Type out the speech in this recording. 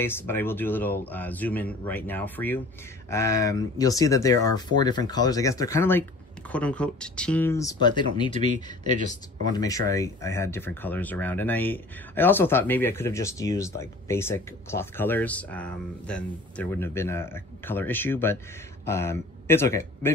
But I will do a little zoom in right now for you. You'll see that there are four different colors. I guess they're kind of like quote unquote teams, but they don't need to be. They're just, I wanted to make sure I had different colors around. And I also thought maybe I could have just used like basic cloth colors. Then there wouldn't have been a color issue, but it's okay.